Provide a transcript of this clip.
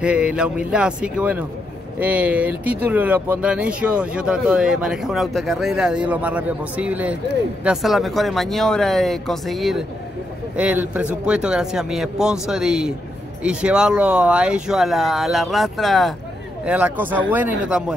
La humildad, así que bueno, el título lo pondrán ellos. Yo trato de manejar un auto de carrera, de ir lo más rápido posible, de hacer las mejores maniobras, de conseguir el presupuesto gracias a mi sponsor y llevarlo a ellos a la rastra, a las cosas buenas y no tan buenas.